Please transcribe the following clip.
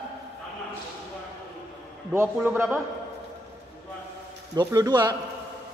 20 berapa? 22.